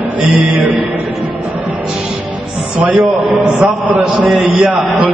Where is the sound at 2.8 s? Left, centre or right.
Right.